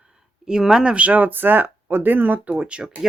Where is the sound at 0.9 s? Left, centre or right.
Right.